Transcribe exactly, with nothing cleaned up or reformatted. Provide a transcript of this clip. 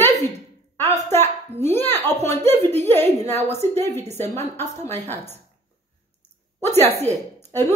David, after nea upon David yɛ nyinaa, wɔsi David is a man after my heart. Wote aseɛ? Ɛno.